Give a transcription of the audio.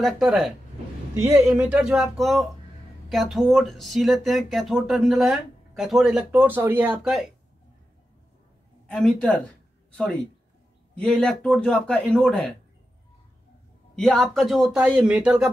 Collector है। तो ये एमीटर जो आपको कैथोड सी लेते हैं, कैथोड टर्मिनल है, कैथोड इलेक्ट्रोड्स, और ये आपका एमीटर, सॉरी ये इलेक्ट्रोड जो आपका एनोड है, ये आपका जो होता है ये मेटल का।